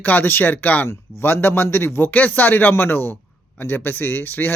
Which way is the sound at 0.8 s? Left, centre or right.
Left.